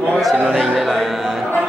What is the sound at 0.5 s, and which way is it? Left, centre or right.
Music, centre.